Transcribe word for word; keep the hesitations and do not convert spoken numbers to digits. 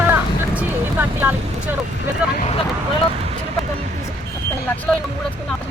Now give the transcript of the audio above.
నుంచి ఇచ్చారు. లక్షలో కూడా.